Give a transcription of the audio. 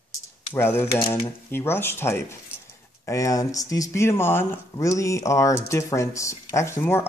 rather than the rush type. And these B-Daman really are different, actually more